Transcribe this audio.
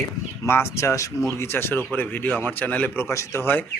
মাছ চাষ, মুরগি চাষের উপরে ভিডিও আমার চ্যানেলে প্রকাশিত হয়।